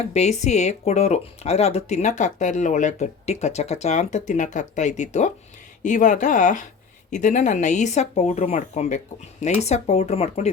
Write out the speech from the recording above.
ಬೇಯಿಸಿ ಕೊಡೋರು. ಆದರೆ ಅದು ತಿನ್ನೋಕ್ಕಾಗ್ತಾಯಿರಲಿಲ್ಲ, ಒಳ್ಳೆ ಗಟ್ಟಿ ಕಚ ಕಚ ಅಂತ ತಿನ್ನೋಕ್ಕಾಗ್ತಾ ಇದ್ದಿತ್ತು. ಇವಾಗ ಇದನ್ನು ನಾನು ನೈಸಾಗಿ ಪೌಡ್ರು ಮಾಡ್ಕೊಬೇಕು. ನೈಸಾಗಿ ಪೌಡ್ರು ಮಾಡ್ಕೊಂಡು.